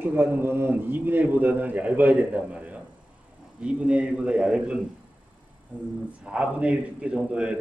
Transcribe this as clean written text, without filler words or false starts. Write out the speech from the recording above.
이렇게 가는 거는 2분의 1보다는 얇아야 된단 말이에요. 2분의 1보다 얇은 한 4분의 1 두께 정도의.